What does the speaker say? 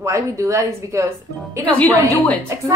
Why we do that is because you don't do it.